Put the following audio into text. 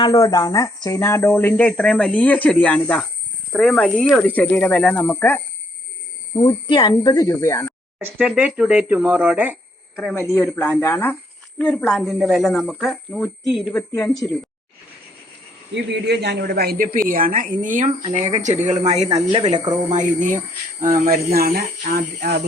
ഡോളാണ്. China ഡോളിന്റെ ഇത്രയും വലിയ ചെടിയാണിതാ. ഇത്രയും വലിയ ഒരു ചെടിയുടെ വില നമുക്ക് 150 രൂപയാണ്. യെസ്റ്റർഡേ ടുഡേ ടുമോറോയുടെ ഇത്രയും വലിയൊരു പ്ലാന്റാണ്. ഈ ഒരു പ്ലാന്റിന്റെ വില നമുക്ക് 125 രൂപ. ഈ വീഡിയോ ഞാനിവിടെ വൈൻഡപ്പ് ചെയ്യുകയാണ്. ഇനിയും അനേകം ചെടികളുമായി നല്ല വിലക്കുറവുമായി ഇനിയും വരുന്നതാണ്. അത്.